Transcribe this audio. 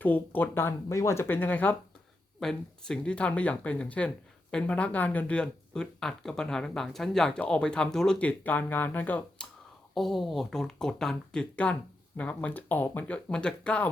ถูกกดดันไม่ว่าจะเป็นยังไงครับ เป็นสิ่งที่ท่านไม่อยากเป็นอย่างเช่น เป็นพนักงานเงินเดือนอึดอัดกับปัญหาต่างๆ ฉันอยากจะออกไปทำธุรกิจการงานท่านก็ โอ้โดนกดดันกีดกั้นนะครับ มันจะออกมันจะก้าว